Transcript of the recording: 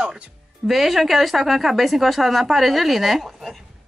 Vejam que ela está com a cabeça encostada na parede ali, né?